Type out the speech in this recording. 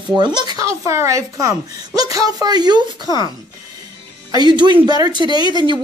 Look how far I've come. Look how far you've come. Are you doing better today than you